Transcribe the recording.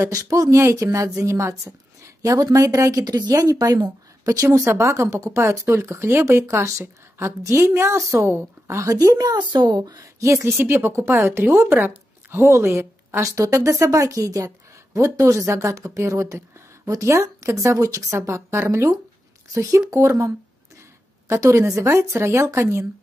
Это ж полдня этим надо заниматься. Я вот, мои дорогие друзья, не пойму, почему собакам покупают столько хлеба и каши. А где мясо? А где мясо? Если себе покупают ребра голые, а что тогда собаки едят? Вот тоже загадка природы. Вот я, как заводчик собак, кормлю сухим кормом, который называется Роял Канин.